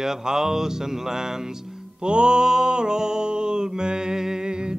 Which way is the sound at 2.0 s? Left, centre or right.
Right.